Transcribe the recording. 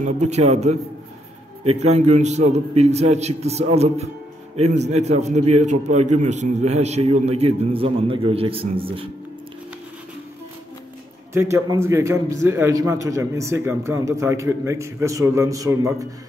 Bu kağıdı ekran görüntüsü alıp, bilgisayar çıktısı alıp evinizin etrafında bir yere toprağa gömüyorsunuz ve her şey yoluna girdiğiniz zamanla göreceksinizdir. Tek yapmanız gereken bizi Ercüment Hocam Instagram kanalında takip etmek ve sorularını sormak.